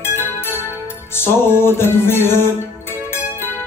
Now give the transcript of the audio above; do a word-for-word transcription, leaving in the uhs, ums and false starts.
So that we heard.